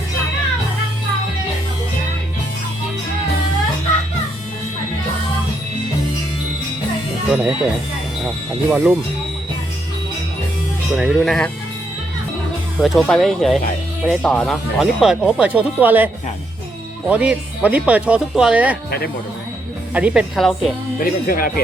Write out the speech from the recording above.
ตัวไหนตัวไหนอันนี้ volume ตัวไหนไม่รู้นะฮะ เปิดโชว์ไฟไว้เฉย ใช่ ไม่ได้ต่อเนาะอ๋อนี่เปิดโอ้เปิดโชว์ทุกตัวเลย ใช่ โอ้นี่วันนี้เปิดโชว์ทุกตัวเลยนะ ใช้ได้หมดเลย อันนี้เป็นคาราโอเกะ ตัวนี้เป็นเครื่องคาราโอเกะ